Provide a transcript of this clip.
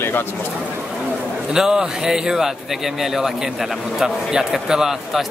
Katsomosta? No, ei hyvältä, tekee mieli olla kentällä, mutta jätkät pelaa.